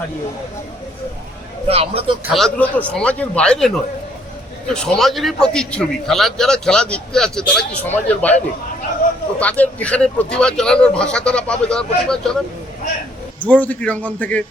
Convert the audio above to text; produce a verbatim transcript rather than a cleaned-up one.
না, আমরা তো খেলাধুলো তো সমাজের বাইরে নয়, তো সমাজেরই প্রতিচ্ছবি। খেলার যারা খেলা দেখতে আসছে তারা কি সমাজের বাইরে? তো তাদের যেখানে প্রতিবাদ জানানোর ভাষা তারা পাবে, তারা প্রতিবাদ জানাবে। যুবভারতী ক্রীড়াঙ্গন থেকে।